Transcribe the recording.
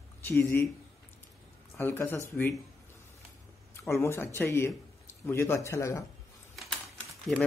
चीज़ी, हल्का सा sweet, almost अच्छा ही है, मुझे तो अच्छा लगा। ये मैं।